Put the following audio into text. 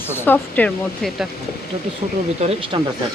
সফটের মধ্যে এটা। এটা একটু ছোটোর ভিতরে স্ট্যান্ডার্ড সাইজ।